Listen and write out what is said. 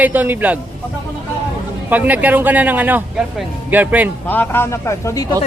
Tony Vlog. Pag nagkaroon ka na ng ano, Girlfriend. Girlfriend. Makakahanap tayo. So dito.